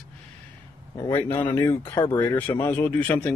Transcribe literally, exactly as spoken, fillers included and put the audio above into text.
We're waiting on a new carburetor, so might as well do something.